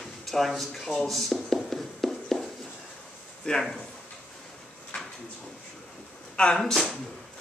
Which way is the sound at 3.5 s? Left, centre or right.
Centre.